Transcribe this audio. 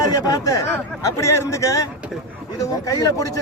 பார்த்த அப்படியே இருந்துக்க. இது உன் கையில பிடிச்ச.